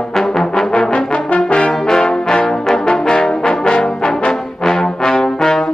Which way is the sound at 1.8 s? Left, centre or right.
Left.